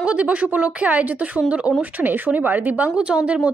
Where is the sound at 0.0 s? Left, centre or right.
Centre.